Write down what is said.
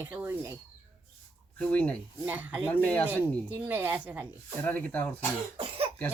কেউই নাই। কেউই নাই? না, খালি আপনার মেয়ে আছেন নি? তিন মেয়ে আছে খালি। এরারে কিতা করছেন?